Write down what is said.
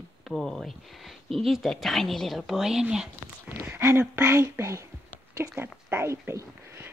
Boy. You're just a tiny little boy, aren't you? And a baby. Just a baby.